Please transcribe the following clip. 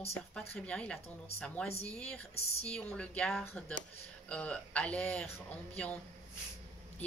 Conserve pas très bien, il a tendance à moisir. Si on le garde à l'air ambiant,